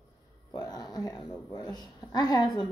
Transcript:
But I don't have no brush. I have some.